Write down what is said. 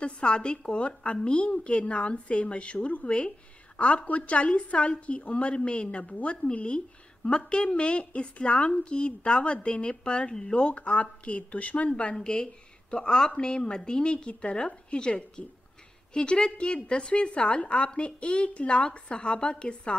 सादिक और अमीन के नाम से मशहूर हुए। आपको 40 साल की उम्र में नबूवत मिली। मक्के में इस्लाम की दावत देने पर लोग आपके दुश्मन बन गए, तो आपने मदीने की तरफ हिजरत की। हिजरत के 10वें साल आपने 1 लाख सहाबा के साथ।